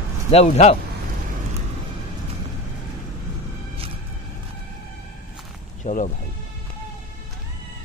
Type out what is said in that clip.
ले उठाओ। चलो भाई।